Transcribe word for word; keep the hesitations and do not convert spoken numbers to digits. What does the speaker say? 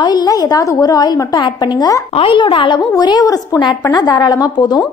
ஆயிலில் ஏதாவது ஒரு ஆயில் மட்டும் ஆட் பண்ணுங்க. ஆயிலோட அளவும் ஒரே ஒரு ஸ்பூன் ஆட் பண்ணால் தாராளமாக போதும்.